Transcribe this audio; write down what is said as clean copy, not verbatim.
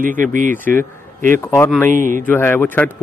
के बीच एक और नई जो है वो छठ।